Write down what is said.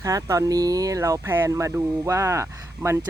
คะตอนนี้เราแพนมาดูว่ามันจะ